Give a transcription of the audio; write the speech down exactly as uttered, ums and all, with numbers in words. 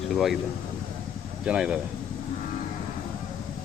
ಶುರುವಾಗಿದೆ, ಚೆನ್ನಾಗಿದ್ದಾವೆ.